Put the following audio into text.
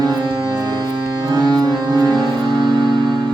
(no speech)